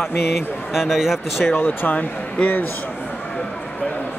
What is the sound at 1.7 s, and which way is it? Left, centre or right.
Speech, left.